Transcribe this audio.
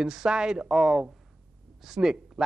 Inside of SNCC,